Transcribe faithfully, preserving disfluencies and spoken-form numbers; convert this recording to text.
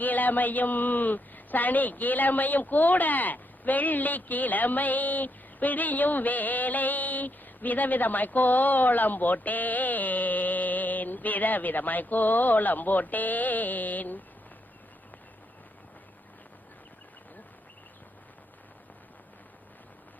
கிழமையும் சனிக்கிழமையும் கூட வெள்ளிக்கிழமை விடியும் வேளை விதவிதமாய் கோலம் போட்டேன், விதவிதமாய் கோலம் போட்டேன்.